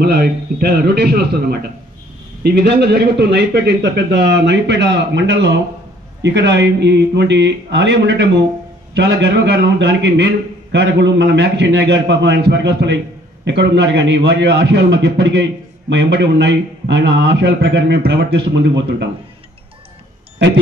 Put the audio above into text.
మళ్ళీ రొటేషన్ వస్తుందన్నమాట. ఈ విధంగా జరుగుతున్న నవీపేట, ఇంత పెద్ద నవీపేట మండలంలో ఇక్కడ ఇటువంటి ఆలయం ఉండటము చాలా గర్వకారణం. దానికి మెయిన్ కారకులు మన మేక చెన్నయ్య గారి, పాపం ఆయన స్వర్గస్థులై ఎక్కడున్నారు కానీ వారి ఆశయాలు మాకు ఎప్పటికీ మా ఎంబడి ఉన్నాయి. ఆయన ఆశయాల ప్రకారం మేము ప్రవర్తిస్తూ ముందుకు పోతుంటాం. అయితే.